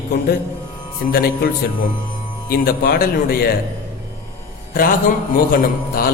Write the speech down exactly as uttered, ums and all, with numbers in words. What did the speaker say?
கொண்டு சிந்தனைக்குள் செல்வோம். இந்த பாடலினுடைய ராகம் மோகனம், தாளம்.